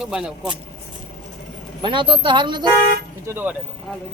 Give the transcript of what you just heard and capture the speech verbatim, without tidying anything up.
શું બનાવ કોણ બનાવતો તો સારું નતું. ખીચડો વાળે. હાલો.